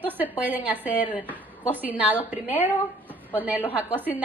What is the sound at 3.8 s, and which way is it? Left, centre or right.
Speech, centre.